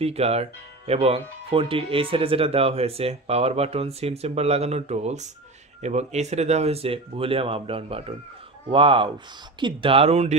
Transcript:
Speaker এবং ফোনটির এই সাইডে যেটা দেওয়া হয়েছে power button, সিম চেম্বার লাগানোর টুলস এবং এই সাইডে দেওয়া হয়েছে volume up down button. Wow, কি দারুণ।